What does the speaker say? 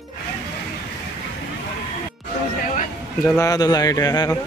जला दो लाइट यार।